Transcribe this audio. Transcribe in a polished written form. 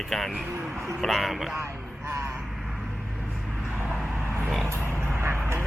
การ ปลามา ใหญ่ อ่า โอ้ ตักไป